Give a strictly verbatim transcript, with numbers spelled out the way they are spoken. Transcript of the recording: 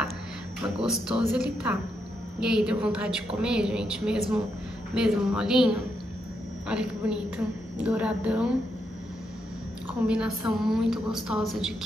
Mas gostoso ele tá. E aí, deu vontade de comer, gente? Mesmo, mesmo molinho? Olha que bonito, douradão. Combinação muito gostosa de